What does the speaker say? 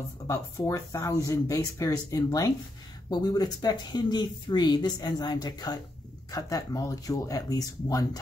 About 4,000 base pairs in length. Well, we would expect HindIII, this enzyme, to cut that molecule at least one